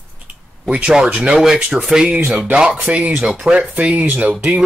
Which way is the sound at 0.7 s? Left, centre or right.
Centre.